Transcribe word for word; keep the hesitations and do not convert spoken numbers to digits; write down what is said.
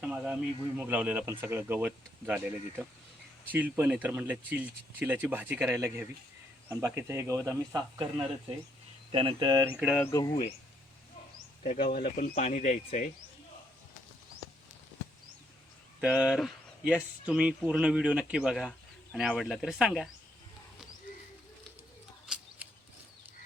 मागं आम्ही भुईमुग लावलेला, पण सगळं गवत झालेलं आहे तिथं. चील पण आहे, तर म्हटलं चील चिलाची भाजी करायला घ्यावी आणि बाकीचं हे गवत आम्ही साफ करणारच आहे. त्यानंतर इकडं गहू आहे, त्या गव्हाला पण पाणी द्यायचं आहे. तर येस, तुम्ही पूर्ण व्हिडिओ नक्की बघा आणि आवडला तर सांगा.